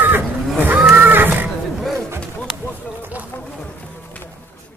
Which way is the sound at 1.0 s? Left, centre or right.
Right.